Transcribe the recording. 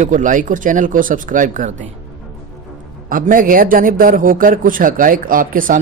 को लाइक और चैनल को सब्सक्राइब कर दें। अब मैं गैर जानिबदार होकर कुछ हकाइक आपके सामने।